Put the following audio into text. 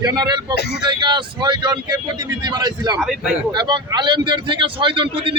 General পক্ষ থেকে 6 জনকে প্রতিনিধি বানাইছিলাম এবং আলেমদের থেকে 6 জন প্রতিনিধি।